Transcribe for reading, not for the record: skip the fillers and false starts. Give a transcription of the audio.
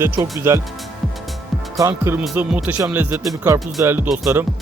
Çok güzel. Kan kırmızı, muhteşem lezzetli bir karpuz değerli dostlarım.